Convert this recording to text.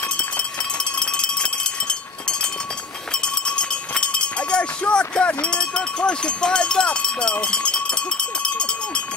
I got a shortcut here. It's gonna cost you $5 though.